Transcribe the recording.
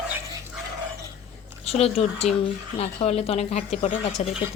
আসলে দুধ ডিম না খাওয়ালে তো অনেক ঘাটতি পড়ে বাচ্চাদেরকে।